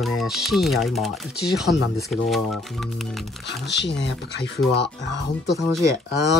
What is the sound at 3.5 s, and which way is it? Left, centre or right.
Speech, left.